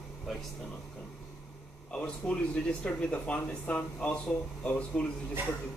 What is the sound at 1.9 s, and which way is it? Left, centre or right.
Speech, centre.